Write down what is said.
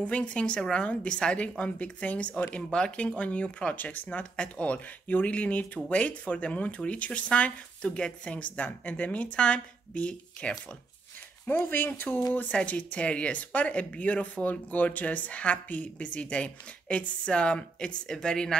Moving things around, deciding on big things, or embarking on new projects. Not at all. You really need to wait for the moon to reach your sign to get things done. In the meantime, be careful. Moving to Sagittarius, what a beautiful, gorgeous, happy, busy day. It's a very nice.